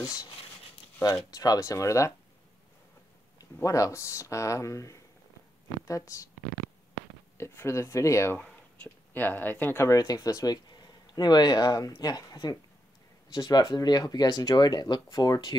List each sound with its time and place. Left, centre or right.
0.0 s speech: left
1.3 s speech: left
1.6 s speech: left
3.6 s speech: left
7.3 s speech: left
8.8 s speech: left
9.9 s speech: left
13.3 s speech: left